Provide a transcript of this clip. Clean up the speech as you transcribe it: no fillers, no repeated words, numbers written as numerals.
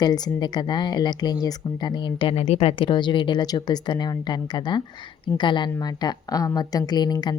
తెలిసిందే కదా ఎలా క్లీన్ చేసుకుంటాను ఏంటి అనేది, ప్రతిరోజు వీడియోలో చూపిస్తూనే ఉంటాను కదా. ఇంకా అలా అనమాట మొత్తం క్లీనింగ్.